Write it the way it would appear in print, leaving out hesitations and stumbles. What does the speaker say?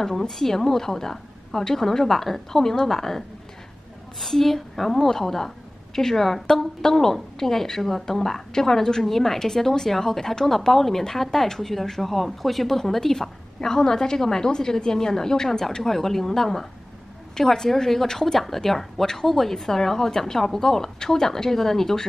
容器，木头的，哦，这可能是碗，透明的碗，漆，然后木头的，这是灯笼，这应该也是个灯吧。这块呢，就是你买这些东西，然后给它装到包里面，它带出去的时候会去不同的地方。然后呢，在这个买东西这个界面呢，右上角这块有个铃铛嘛，这块其实是一个抽奖的地儿，我抽过一次，然后奖票不够了。抽奖的这个呢，你就是。